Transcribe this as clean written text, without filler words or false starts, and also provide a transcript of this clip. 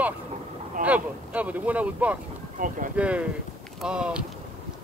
Boxing. Ever, the one that was boxing. Okay. Yeah.